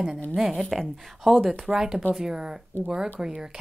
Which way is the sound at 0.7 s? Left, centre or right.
Centre.